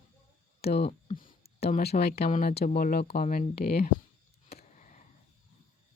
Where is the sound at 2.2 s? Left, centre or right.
Left.